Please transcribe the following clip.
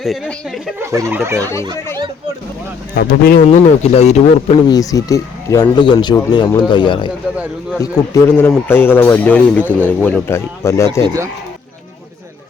പൊരിന്റെ പാക്കും കിട്ടി. അപ്പോൾ പിന്നെ ഒന്നും നോക്കില്ല, 20 ഉറുപ്പിക വീസിയിട്ട് രണ്ട് ഗൺ ഷൂട്ടിന് നമ്മളും തയ്യാറായി. ഈ കുട്ടികൾ ഇന്നലെ മുട്ടായി കഥ വലിയവരെ ഇമ്പി തിന്നു കോലുട്ടായി വല്ലാത്ത.